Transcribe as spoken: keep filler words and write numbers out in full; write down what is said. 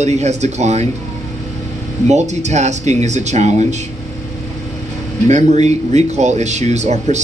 Has declined. Multitasking is a challenge. Memory recall issues are persistent.